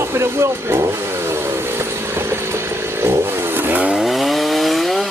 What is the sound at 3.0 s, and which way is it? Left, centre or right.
Chainsaw, right.